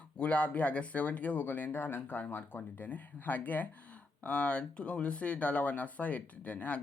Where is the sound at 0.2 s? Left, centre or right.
Left.